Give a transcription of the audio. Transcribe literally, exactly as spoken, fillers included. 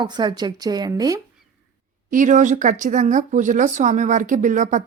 ఒకసారి చెక్ చేయండి. ఈరోజు ఖచ్చితంగా పూజలో స్వామివారికి బిల్వపత్రం.